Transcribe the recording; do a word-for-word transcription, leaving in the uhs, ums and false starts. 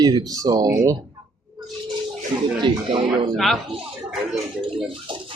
ยี่สิบสอง พฤศจิกายน ครับ